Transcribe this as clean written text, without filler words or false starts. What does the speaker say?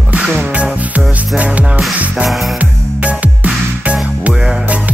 Corner of First and Amistad, where.